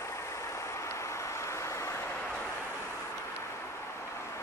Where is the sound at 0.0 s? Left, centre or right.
Left.